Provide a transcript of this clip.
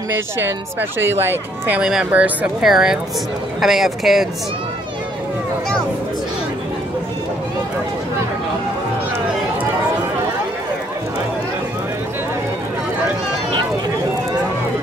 Admission, especially like family members of parents, I mean of kids.